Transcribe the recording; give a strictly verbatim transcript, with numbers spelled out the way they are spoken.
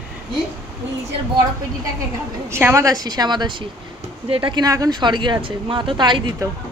ইলিশের বড় পেটিটাকে খাবে? শ্যামাদাসী, শ্যামাদাসী, যেটা কিনা এখন স্বর্গে আছে, মা তো তাই দিত।